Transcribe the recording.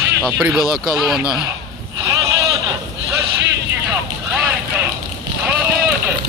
Прибыла колонна. Свободу защитникам Харькова! Свободу!